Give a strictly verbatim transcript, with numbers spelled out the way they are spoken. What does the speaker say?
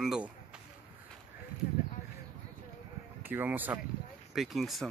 Aquí vamos a picking some.